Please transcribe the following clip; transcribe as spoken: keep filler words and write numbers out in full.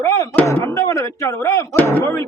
அந்தவனை வைக்காதவரும் கோவில்.